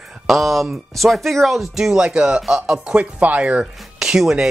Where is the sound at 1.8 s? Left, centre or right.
Centre.